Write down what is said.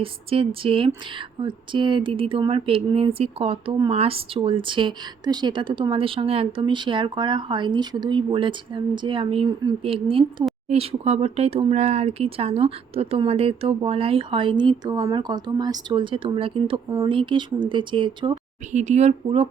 এসছে যে হচ্ছে দিদি তোমার প্রেগনেন্সি কত মাস চলছে। তো সেটা তো তোমাদের সঙ্গে একদমই শেয়ার করা হয়নি, শুধুই বলেছিলাম যে আমি প্রেগনেন্ট। তো এই সুখবরটাই তোমরা আর কি জানো, তো তোমাদের তো বলাই হয়নি। তো আমার কত মাস চলছে তোমরা কিন্তু অনেকে শুনতে চেয়েছো। ভিডিওর পুরো।